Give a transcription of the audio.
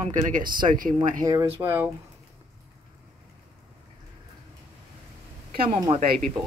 I'm going to get soaking wet here as well. Come on, my baby boy.